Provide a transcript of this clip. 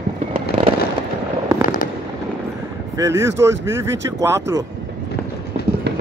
Feliz 2024!